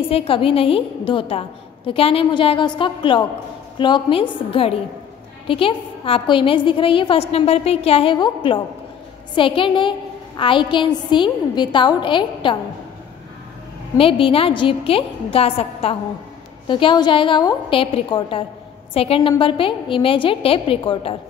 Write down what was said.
इसे कभी नहीं धोता। तो क्या नेम हो जाएगा उसका? Clock. Clock means घड़ी। ठीक है, आपको इमेज दिख रही है फर्स्ट नंबर पे, क्या है वो? क्लॉक। सेकंड है I can sing without a tongue, मैं बिना जीभ के गा सकता हूँ। तो क्या हो जाएगा वो? Tape recorder. Second number पे इमेज है टेप रिकॉर्डर।